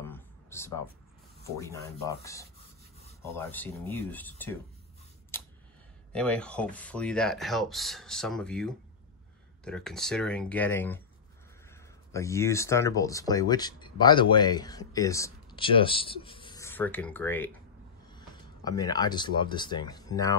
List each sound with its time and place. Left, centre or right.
0.0 s a sound: centre
1.4 s speech: centre
6.1 s speech: centre